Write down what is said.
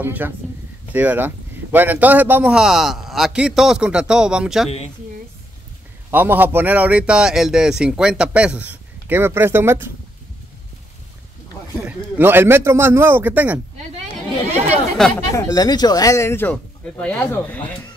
Mucha. Sí, ¿verdad? Bueno, entonces vamos a aquí todos contra todos, ¿va, mucha? Sí. Vamos a poner ahorita el de 50 pesos. ¿Qué me presta un metro? No, el metro más nuevo que tengan. El de Nicho, el de Nicho. El payaso.